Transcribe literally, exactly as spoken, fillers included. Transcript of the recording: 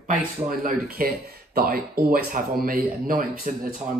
Baseline load of kit that I always have on me, and ninety percent of the time.